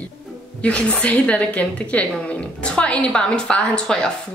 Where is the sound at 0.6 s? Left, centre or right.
Centre.